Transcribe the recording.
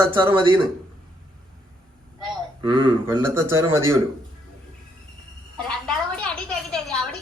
അച്ചാറ് മതിന്ന്. കൊല്ലത്തെ അച്ചാറ് മതിയല്ലോ. രണ്ടാളും കൂടി അടി തേക്കി തരി അവിടെ.